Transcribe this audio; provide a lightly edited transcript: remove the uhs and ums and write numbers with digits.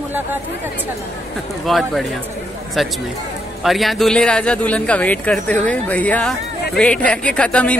मुलाकात हुई तो अच्छा लगा। बहुत बढ़िया सच में। और यहाँ दूल्हे राजा दुल्हन का वेट करते हुए, भैया वेट है कि खत्म ही।